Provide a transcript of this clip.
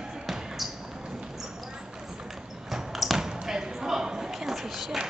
I can't see shit.